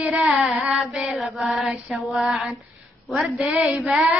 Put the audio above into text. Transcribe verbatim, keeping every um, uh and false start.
Beela barasha waacan wardayba.